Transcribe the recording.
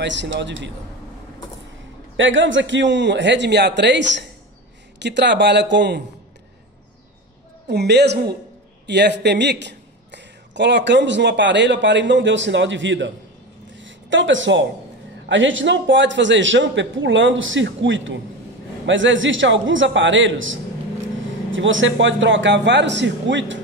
Mais sinal de vida. Pegamos aqui um Redmi A3 que trabalha com o mesmo IFPMIC. Colocamos no aparelho, o aparelho não deu sinal de vida. Então, pessoal, a gente não pode fazer jumper pulando o circuito, mas existem alguns aparelhos que você pode trocar vários circuitos.